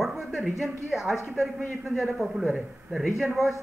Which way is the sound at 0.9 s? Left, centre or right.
Centre.